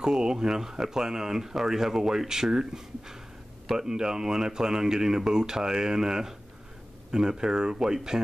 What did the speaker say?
Cool, you know, I plan on, I already have a white shirt, button down one. I plan on getting a bow tie and a pair of white pants.